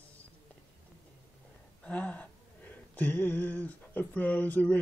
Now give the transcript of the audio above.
My tears are frozen.